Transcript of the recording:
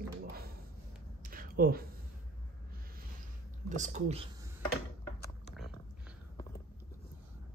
Oh, that's cool.